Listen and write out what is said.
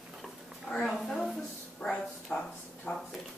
Are alfalfa sprouts toxic?